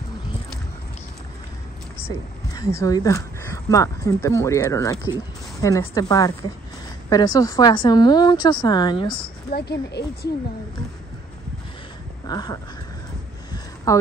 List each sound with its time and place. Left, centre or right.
2.5 s speech: centre
9.5 s speech: left
12.3 s speech: centre
13.9 s a woman's voice: centre